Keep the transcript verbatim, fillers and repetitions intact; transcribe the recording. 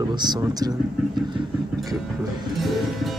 Arabası, sonra tren, köprü.